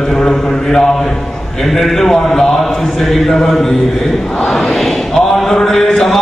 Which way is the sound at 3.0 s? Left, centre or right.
Centre.